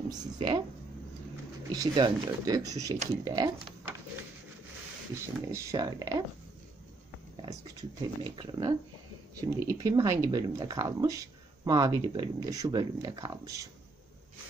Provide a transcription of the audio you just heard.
Size. İşi döndürdük şu şekilde. İşimiz şöyle. Biraz küçültelim ekranı. Şimdi ipim hangi bölümde kalmış? Mavili bölümde, şu bölümde kalmış.